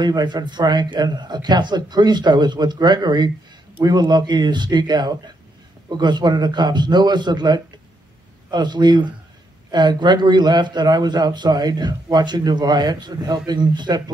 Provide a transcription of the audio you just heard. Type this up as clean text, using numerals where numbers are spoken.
My friend Frank and a Catholic priest I was with, Gregory, we were lucky to sneak out because one of the cops knew us and let us leave. Gregory left, and I was outside watching the riots and helping set.